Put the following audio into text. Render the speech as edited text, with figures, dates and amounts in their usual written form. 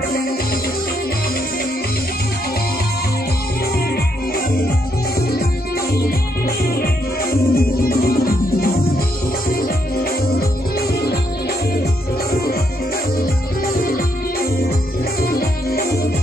(no speech)